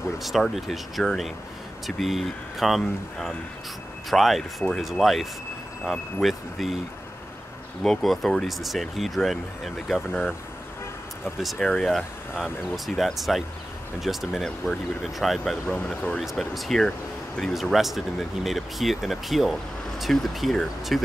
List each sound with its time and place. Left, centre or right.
0.2 s speech: centre
7.8 s speech: centre
11.6 s speech: centre
15.9 s speech: centre
16.2 s speech: centre